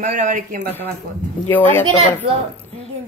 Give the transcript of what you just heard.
Va a grabar y quién va a tomar foto? Yo voy a tomar foto.